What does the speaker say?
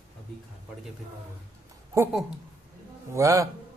अभी खा पढ़ के फिर। वाह।